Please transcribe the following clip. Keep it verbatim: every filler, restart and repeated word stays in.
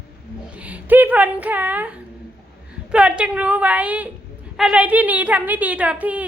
พี่พลคะ โปรดจงรู้ไว้ อะไรที่นีทำไม่ดีต่อพี่